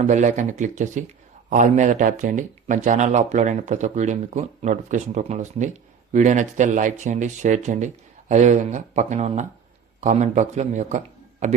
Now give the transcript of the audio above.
Bell ఐకాన్ని click చేసి all మీద ట్యాప్ చేయండి. మన ఛానల్లో అప్లోడ్ అయిన ప్రతి ఒక్క వీడియో మీకు నోటిఫికేషన్ రూపంలో వస్తుంది. వీడియో నచ్చితే లైక్ చేయండి, షేర్ చేయండి. అదేవిధంగా పక్కన ఉన్న కామెంట్ బాక్స్లో మీ యొక్క